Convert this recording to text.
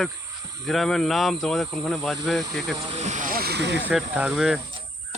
গ্রামের নাম, তোমাদের কোনখানে বাজবে, কে কে কী কী সেট থাকবে।